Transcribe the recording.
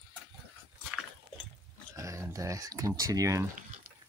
And continuing.